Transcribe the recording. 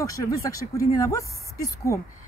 Высохший куриный навоз с песком.